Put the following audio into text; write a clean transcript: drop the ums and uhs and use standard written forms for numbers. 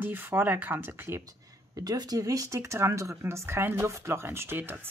Die Vorderkante klebt. Ihr dürft die richtig dran drücken, dass kein Luftloch entsteht.